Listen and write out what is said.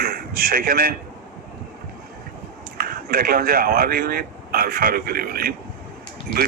সেখানে দেখলাম যে আমার ইউনিট আর ফারুকের ইউনিট।